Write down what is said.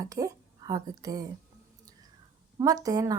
ಹಾಗೆ ಆಗುತ್ತೆ. ಮತ್ತು.